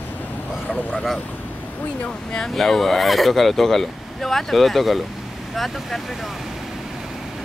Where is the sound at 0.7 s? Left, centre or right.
Centre.